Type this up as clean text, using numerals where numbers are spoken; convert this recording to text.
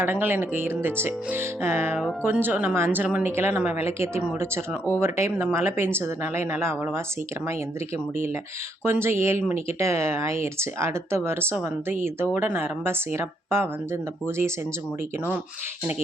தடங்கல் எனக்கு இருந்துச்சு. கொஞ்சம் நம்ம 5:30 மணிக்கெல்லாம் நம்ம விளக்கேத்தி முடிச்சிடணும். ஒவ்வொரு டைம் இந்த மழை பெஞ்சதுனால என்னால் அவ்வளோவா சீக்கிரமாக எந்திரிக்க முடியல. கொஞ்சம் 7 மணிக்கிட்ட ஆயிடுச்சு. அடுத்த வருஷம் வந்து இதோட நான் ரொம்ப சிறப்பாக வந்து இந்த பூஜையை செஞ்சு முடிக்கணும். எனக்கு.